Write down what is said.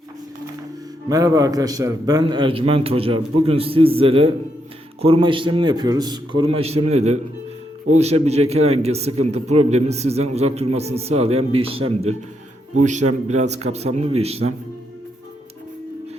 Merhaba arkadaşlar, ben Ercüment Hoca. Bugün sizlere koruma işlemini yapıyoruz. Koruma işlemi nedir? Oluşabilecek herhangi sıkıntı, problemin sizden uzak durmasını sağlayan bir işlemdir. Bu işlem biraz kapsamlı bir işlem.